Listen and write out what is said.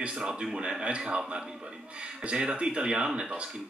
Gisteren had Dumoulin uitgehaald naar Nibali. Hij zei dat de Italiaan, net als Quintana,